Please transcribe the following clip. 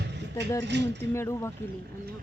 इथं दर घेऊन ती मेड उभा केली आणि.